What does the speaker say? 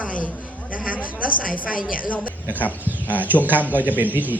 นะคะแล้วสายไฟเนี่ยเรา นะครับช่วงค่ำก็จะเป็นพิธี